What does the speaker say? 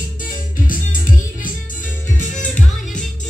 சீதனம்.